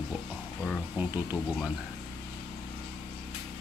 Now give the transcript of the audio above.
Or kung tutubo man.